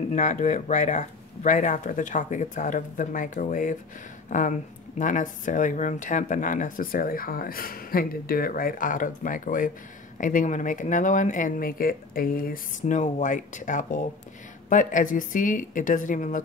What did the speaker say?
Not do it right after the chocolate gets out of the microwave. Not necessarily room temp, but not necessarily hot. I did do it right out of the microwave. I think I'm going to make another one and make it a Snow White apple. But as you see, it doesn't even look